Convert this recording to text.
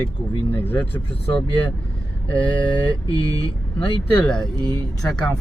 Innych rzeczy przy sobie. No i tyle. I czekam.